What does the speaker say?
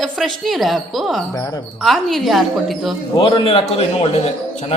Fresh ನೀರು ಹಾಕು. ಬೇಡ ಬಿಡು. ಆ ನೀರು ಯಾರು ಕೊಟ್ಟಿದ್ದು? ಬೋರ್ ನೀರು ಹಾಕೋದು ಇನ್ನೂ ಒಳ್ಳೇದೇ, ಚೆನ್ನಾಗಿ.